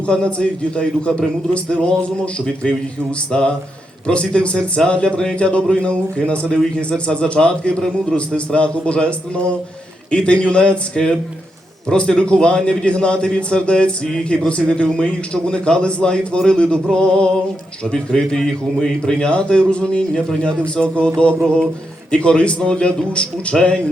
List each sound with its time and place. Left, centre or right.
0.0 s a man's voice: centre
3.3 s a man's voice: centre